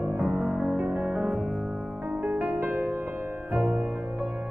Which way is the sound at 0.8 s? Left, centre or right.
Centre.